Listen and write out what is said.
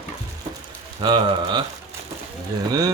자, 이제는.